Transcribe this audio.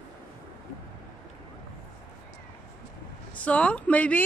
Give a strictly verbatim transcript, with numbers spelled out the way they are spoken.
So, maybe.